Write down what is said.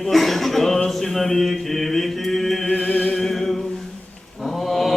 Повсякчас і на віки віків.